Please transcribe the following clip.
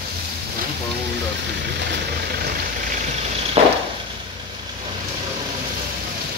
(no speech)